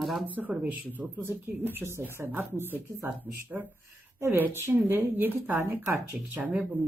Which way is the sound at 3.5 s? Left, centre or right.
Centre.